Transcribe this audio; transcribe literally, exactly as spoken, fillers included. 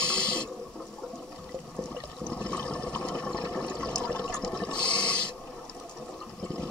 (no speech)